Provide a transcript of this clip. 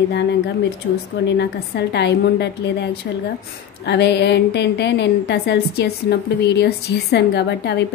నిదానంగా మీరు చూసుకోండి. నాకు అస్సలు టైం ఉండట్లేదు యాక్చువల్గా. అవి ఏంటంటే నేను టసల్స్ చేస్తున్నప్పుడు వీడియోస్ చేశాను కాబట్టి అవి.